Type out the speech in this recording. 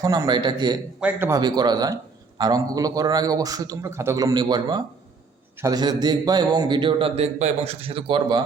এখন আমরা এটাকে কয়েকটা ভাবে করা যায়। আর অঙ্কগুলো করার আগে অবশ্যই তোমরা খাতা কলম নিয়ে বসবা, সাথে সাথে দেখবা এবং ভিডিওটা দেখবা এবং সাথে সাথে করবা।